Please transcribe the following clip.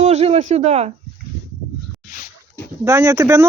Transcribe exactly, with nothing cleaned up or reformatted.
Положила сюди. Даня, тебе.